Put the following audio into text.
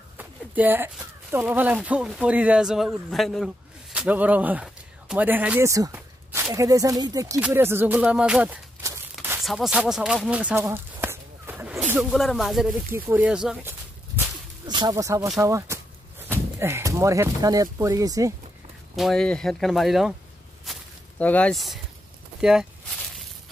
এতিয়া তলৰ ফালে পৰি যাই আছো, মই উঠবাই নোৱাৰো। ৰ'ব ৰ'ব, মই দেখাই দি আছো, দেখাই দি আছো। আমি এতিয়া কি কৰি আছো জংঘলৰ মাজত। চাব চাব চাব, আপোনালোকে চাব, জংঘলৰ মাজত এতিয়া কি কৰি আছো আমি। চাব চাব চাব। মোৰ হেডখন ইয়াত পৰি গৈছে, মই হেডখন মাৰি লওঁ। তো গাইজ, এতিয়া।